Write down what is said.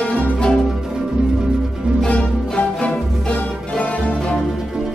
(no speech)